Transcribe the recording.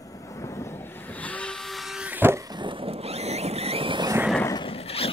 (no speech)